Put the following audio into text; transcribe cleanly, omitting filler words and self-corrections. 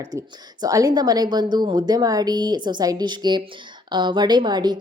ಮಾಡ್ತೀನಿ. ಸೊ ಅಲ್ಲಿಂದ ಮನೆಗೆ ಬಂದು ಮುದ್ದೆ ಮಾಡಿ, ಸೊ ಸೈಡ್ ಡಿಶ್ಗೆ ವಡೆ ಮಾಡಿ.